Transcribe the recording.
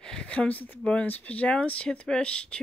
Comes with the bonus pajamas, toothbrush,